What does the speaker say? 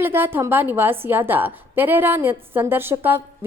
ಥಂಬಾ ನಿವಾಸಿಯಾದ ಪೆರೇರಾ ಸಂದರ್ಶಕ.